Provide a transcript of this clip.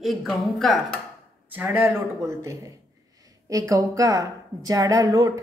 एक गेहूं का जाड़ा लोट बोलते हैं। एक गेहूं का जाड़ा लोट।